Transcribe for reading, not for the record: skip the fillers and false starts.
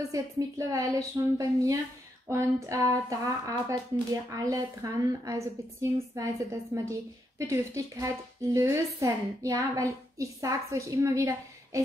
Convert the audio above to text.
Jetzt mittlerweile schon bei mir und da arbeiten wir alle dran, also beziehungsweise, dass wir die Bedürftigkeit lösen, ja, weil ich sage es euch immer wieder, es